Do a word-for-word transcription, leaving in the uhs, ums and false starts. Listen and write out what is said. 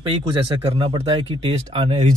पे ही कुछ ऐसा करना पड़ता है कि टेस्ट आने।